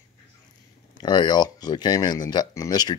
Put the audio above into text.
All right, y'all. So it came in the mystery